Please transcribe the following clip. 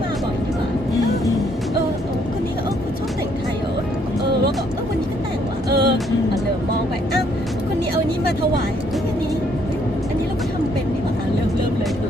มาบ่อยดีกว่า อืมอืม เออเออคนนี้ก็เออคุณชอบแต่งไทยเหรอเออแล้วก็เออวันนี้ก็แต่งว่ะเอออ่ะเริ่มมองไปอ่ะคนนี้เอานี่มาถวายเฮ้ยอันนี้เฮ้ยอันนี้เราก็ทำเป็นนี่หว่าอ่ะเริ่มเริ่มเลยคือ